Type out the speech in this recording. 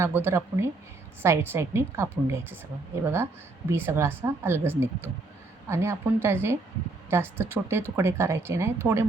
अगोदर आपण हे साईडने कापून घ्यायचं सगळं. हे बघा, बी सगळा असा अलगच निघतो आणि आपण त्याचे जास्त छोटे तुकडे करायचे नाही, थोडे.